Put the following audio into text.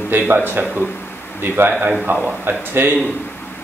Dibba Cakkhu, divine eye power, attain.